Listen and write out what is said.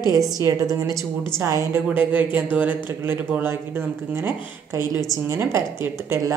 Tasty ആയിട്ട് ഇതിങ്ങനെ ചൂട് ചായേന്റെ കൂടെയൊക്കെ കഴിക്കാൻ. അതുപോലെ ഇത്രക്കുള്ളൊരു ബോളാക്കിയിട്ട് നമുക്കിങ്ങനെ കയ്യിൽ വെച്ചിങ്ങനെ പരത്തിയെടുത്തിട്ട് എല്ലാ